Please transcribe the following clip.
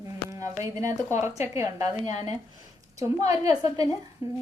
അപ്പോൾ ഇതിനകത്ത് കുറച്ചൊക്കെ ഉണ്ട്. അത് ഞാൻ ചുമ്മാ ഒരു രസത്തിന്.